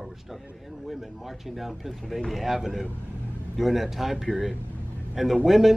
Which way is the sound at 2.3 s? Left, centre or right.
Centre.